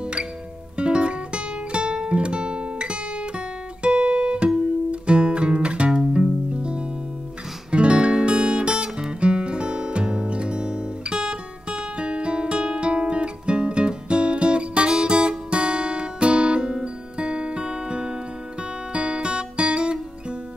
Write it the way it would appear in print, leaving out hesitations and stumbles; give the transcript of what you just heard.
(no speech)